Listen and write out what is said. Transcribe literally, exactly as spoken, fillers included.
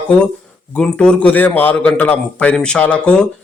గుంటూరుకు ఉదయం ఆరు గంటల ముప్పై నిమిషాలకు.